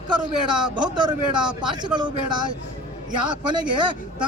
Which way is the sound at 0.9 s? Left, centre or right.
Centre.